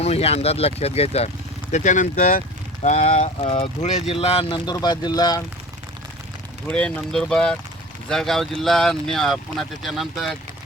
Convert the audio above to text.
म्हणून हे अंदाज लक्षात घ्यायचा. त्याच्यानंतर धुळे जिल्हा, नंदुरबार जिल्हा, धुळे, नंदुरबार, जळगाव जिल्हा, पुन्हा त्याच्यानंतर.